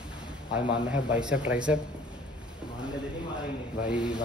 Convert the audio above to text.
आज मारना है बाइसेप ट्राइसेप भाई।